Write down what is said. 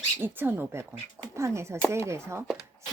2,500원. 쿠팡에서 세일해서.